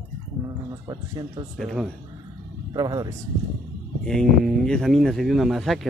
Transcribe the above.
Unos 400 personas. Trabajadores. En esa mina se dio una masacre.